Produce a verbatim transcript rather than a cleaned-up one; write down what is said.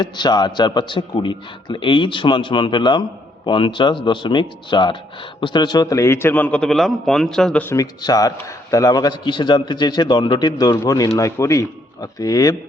চার, চার পাচ্ছে কুড়ি। তাহলে এইচ সমান সমান পেলাম পঞ্চাশ দশমিক চার। বুঝতে পেরেছো? তাহলে এইচ এর মান কত পেলাম? পঞ্চাশ দশমিক চার। তাহলে আমার কাছে কিসে জানতে চেয়েছে? দণ্ডটির দৈর্ঘ্য নির্ণয় করি। অতএব।